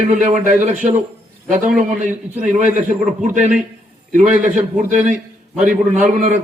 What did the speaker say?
లేవంటే 5 లక్షలు, గతంలో మొన్న ఇచ్చిన 25 లక్షలు కూడా పూర్తయినాయి, 25 లక్షలు పూర్తయినాయి. మరి ఇప్పుడు 4.5.